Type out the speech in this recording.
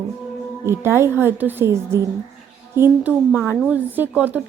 এটাই হয়তো শেষ দিন। কিন্তু মানুষ যে কতটা।